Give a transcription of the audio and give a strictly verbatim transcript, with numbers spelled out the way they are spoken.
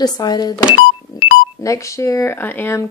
Decided that next year I am